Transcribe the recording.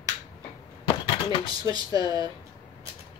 Let me switch the.